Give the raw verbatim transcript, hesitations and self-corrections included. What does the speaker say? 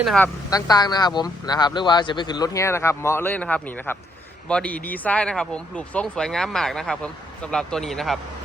นะครับต่างๆนะครับผมนะครับหรือว่าจะไปขึ้นรถแห่นะครับเหมาะเลยนะครับนี่นะครับ body design นะครับผมรูปทรงสวยงามมากนะครับผมสำหรับตัวนี้นะครับ